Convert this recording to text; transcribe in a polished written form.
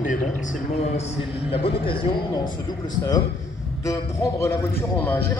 Mais bon, c'est la bonne occasion dans ce double slalom de prendre la voiture en main.